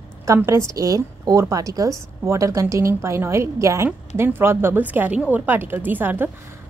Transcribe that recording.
Compressed air, ore particles, water containing pine oil, gangue, then froth bubbles carrying ore particles. These are the